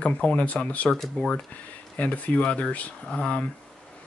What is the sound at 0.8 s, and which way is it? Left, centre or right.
Speech, centre.